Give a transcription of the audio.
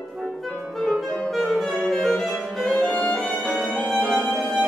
(no speech)